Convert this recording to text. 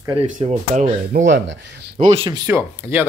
Скорее всего, второе. Ну ладно. В общем, все. Я